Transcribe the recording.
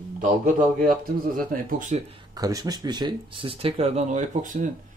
Dalga dalga yaptığınızda zaten epoksi karışmış bir şey. Siz tekrardan o epoksinin